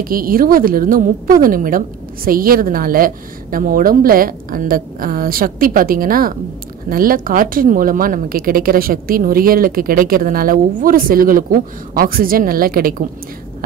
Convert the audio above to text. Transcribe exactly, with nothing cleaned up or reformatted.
இருபதுலேருந்து முப்பது நிமிடம் செய்யறதுனால நம்ம உடம்புல அந்த சக்தி பார்த்திங்கன்னா நல்ல காற்றின் மூலமாக நமக்கு கிடைக்கிற சக்தி நுரையீரலுக்கு கிடைக்கிறதுனால ஒவ்வொரு செல்களுக்கும் ஆக்சிஜன் நல்லா கிடைக்கும்.